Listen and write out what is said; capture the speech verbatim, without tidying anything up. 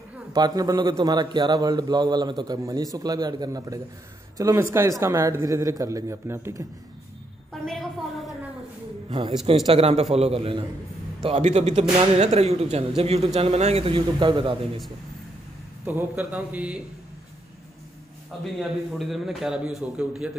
Partner बनोगे तो तुम्हारा क्यारा वर्ल्ड ब्लॉग वाला में तो मनीष शुक्ला भी ऐड करना पड़ेगा। चलो मैं इसका इसका मैं ऐड धीरे धीरे कर लेंगे अपने आप, ठीक है। पर मेरे को फॉलो करना मत भूलना। हाँ, इसको इंस्टाग्राम पे फॉलो कर लेना। तो अभी तो अभी तो बना लेना तेरा यूट्यूब चैनल, जब यूट्यूब चैनल बनाएंगे तो यूट्यूब का भी बता देंगे इसको। तो होप करता हूँ कि अभी नहीं, अभी थोड़ी देर में ना क्यारा भी सो के उठी है तो।